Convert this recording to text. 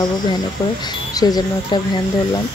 ভ্যানে করে, সেই জন্য একটা ভ্যান ধরলাম।